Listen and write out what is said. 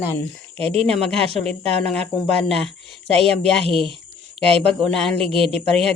Kay di na maghasol intawon ang akong bana sa iyang biyahe. Kay bag-o na ang ligid, di pareha.